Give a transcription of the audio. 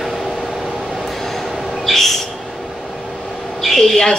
Jeg